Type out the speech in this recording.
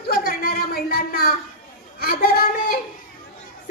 करणाऱ्या महिलांना आदराने.